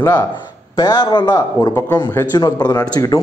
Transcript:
பேரலாக ஒரு பக்கம் ஹெச் வினோத் படத்தை நடிச்சுக்கிட்டும்.